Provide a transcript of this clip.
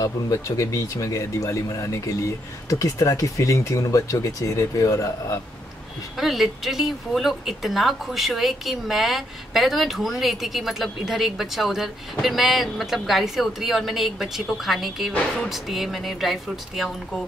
आप उन बच्चों के बीच में गए दिवाली मनाने के लिए, तो किस तरह की फीलिंग थी उन बच्चों के चेहरे पे? और आप मतलब लिटरली वो लोग इतना खुश हुए कि मैं पहले तो मैं ढूंढ रही थी कि मतलब इधर एक बच्चा उधर, फिर मैं मतलब गाड़ी से उतरी और मैंने एक बच्चे को खाने के फ्रूट्स दिए, मैंने ड्राई फ्रूट्स दिया उनको।